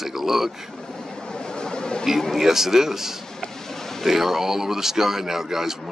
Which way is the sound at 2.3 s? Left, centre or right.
Centre.